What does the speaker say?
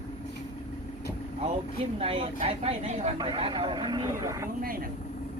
เอาพิมพ์ในสายไฟในหันไปตัดเอามันมีอยู่ข้างในน่ะ